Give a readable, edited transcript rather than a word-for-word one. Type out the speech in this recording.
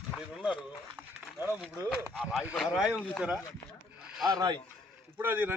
మీరున్నారు మేడం. ఇప్పుడు ఆ రాయి ఉంది చూసారా? ఆ రాయి ఇప్పుడు అది.